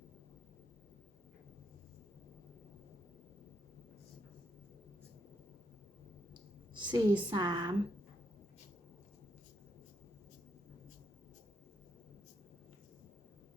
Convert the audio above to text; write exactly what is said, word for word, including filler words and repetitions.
สี่สาม